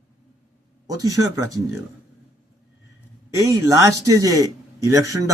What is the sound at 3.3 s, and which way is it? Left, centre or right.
Speech, centre.